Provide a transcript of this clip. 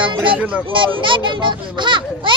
Bridge na ko.